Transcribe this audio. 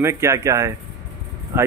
में क्या क्या है।